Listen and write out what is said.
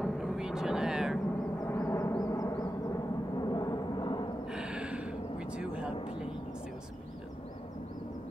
Norwegian Air. We do have planes in Sweden.